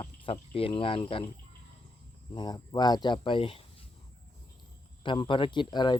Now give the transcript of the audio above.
สับเปลี่ยนงานกัน นะครับ ว่าจะไป ทำภารกิจอะไร